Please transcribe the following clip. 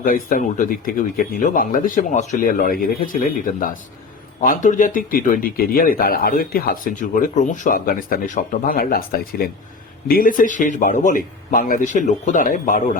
আফগানিস্তান উল্টো দিক থেকে উইকেট নিলেও বাংলাদেশ এবং অস্ট্রেলিয়ার লড়াইয়ে রেখেছিলেন লিটন দাস। আন্তর্জাতিক টি-20 কেরিয়ারে তার আরও একটি হাফ সেঞ্চুরি করে ক্রমশ আফগানিস্তানের স্বপ্ন ভাঙার রাস্তায় ছিলেন। ডিএলএস এর শেষ 12 বলে বাংলাদেশের লক্ষ্য দাঁড়ায় 12 রান।